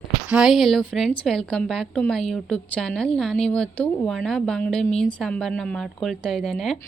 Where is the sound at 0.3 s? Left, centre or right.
Centre.